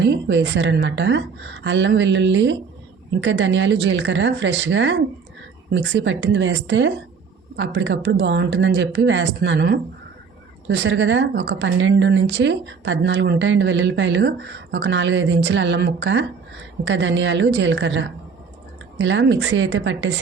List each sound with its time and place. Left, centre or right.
0.0 s speech: right